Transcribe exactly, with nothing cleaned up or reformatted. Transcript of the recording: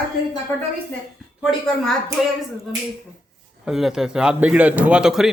આખી રીતના કઢાવીશ ને થોડીક વારમાં હાથ ધોઈ આવીશ ને તો નહીં થાય. એટલે તે હાથ બગડ્યા, ધોવા તો ખરી.